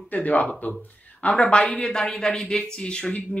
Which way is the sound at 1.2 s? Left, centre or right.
Left.